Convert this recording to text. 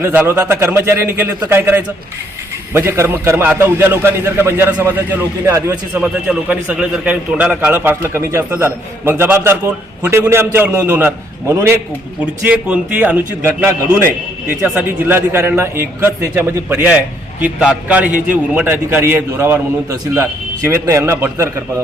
झालं होतं. आता कर्मचाऱ्यांनी केले तर काय करायचं? म्हणजे कर्म कर्म आता उद्या लोकांनी जर का बंजारा समाजाच्या लोकांनी, आदिवासी समाजाच्या लोकांनी सगळे जर काही तोंडाला काळं फासलं, कमी जास्त झालं, मग जबाबदार कोण? खोटे गुन्हे आमच्यावर नोंद होणार. म्हणून एक पुढची कोणती अनुचित घटना घडू नये त्याच्यासाठी जिल्हाधिकाऱ्यांना एकच त्याच्यामध्ये पर्याय आहे की तात्काळ हे जे उर्मट अधिकारी आहे जोरावर म्हणून तहसीलदार शिवेतनं यांना बडतर्फ.